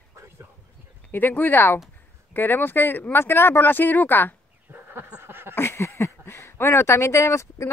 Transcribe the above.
Y ten cuidado. Queremos que, más que nada por la sidruca. Bueno, también tenemos,